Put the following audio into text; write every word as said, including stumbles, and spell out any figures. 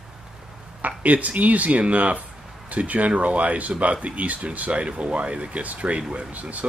It's easy enough to generalize about the eastern side of Hawaii that gets trade winds, and so